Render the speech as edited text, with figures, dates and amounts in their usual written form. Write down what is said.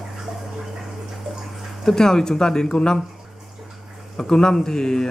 Tiếp theo thì chúng ta đến câu 5. Ở câu 5 thì